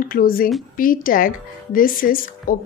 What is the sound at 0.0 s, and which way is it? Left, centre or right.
Speech, left.